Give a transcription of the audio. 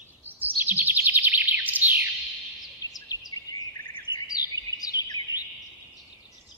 (no speech)